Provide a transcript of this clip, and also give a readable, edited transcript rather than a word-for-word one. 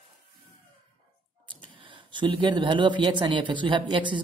So we'll get the value of x and fx. We have x is